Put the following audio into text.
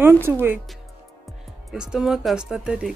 Want to wake? Your stomach has started.